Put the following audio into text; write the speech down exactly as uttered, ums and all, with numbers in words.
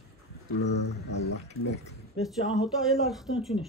Аллагь куьмек. Бес чан гьута аялар хтан чуьниш.